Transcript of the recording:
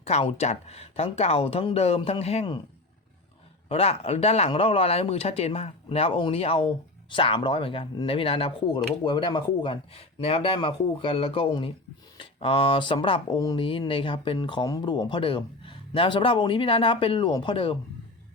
เก่าจัดทั้งเก่าทั้งเดิมทั้งแห้ง ด้านหลังร่องรอยลายมือชัดเจนมากนะครับ องค์นี้เอา300เหมือนกันนะพี่นะนับคู่กับหลวงพ่อกลวยได้มาคู่กันนะครับได้มาคู่กันแล้วก็องค์นี้ สำหรับองค์นี้นะครับเป็นของหลวงพ่อเดิมนะครับสำหรับองค์นี้พี่นะนะครับเป็นหลวงพ่อเดิม